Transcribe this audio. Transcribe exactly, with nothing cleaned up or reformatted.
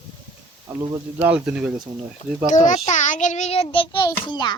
আলু ভাজি জাল তো নিবে গেছে মনে হয়, যে বাতাস। তোরা তো আগের ভিডিও দেখে এসেছিলা।